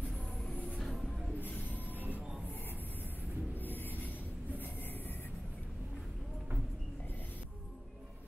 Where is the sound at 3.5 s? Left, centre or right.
Left.